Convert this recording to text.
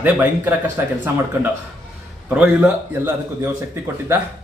ಅದೇ ಭಯಂಕರ ಕಷ್ಟ ಕೆಲಸ ಮಾಡ್ಕೊಂಡು. ಪರವಾಗಿಲ್ಲ, ಎಲ್ಲ ಅದಕ್ಕೂ ದೇವ್ರ ಶಕ್ತಿ ಕೊಟ್ಟಿದ್ದ.